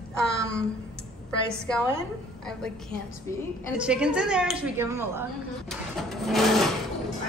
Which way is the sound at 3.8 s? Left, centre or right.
Centre.